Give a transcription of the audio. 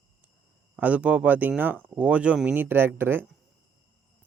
அது போக பார்த்தீங்கன்னா ஓஜோ மினி டிராக்டரு.